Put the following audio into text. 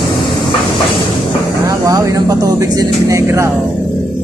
Ah, wow, inang patubig si Negra, oh.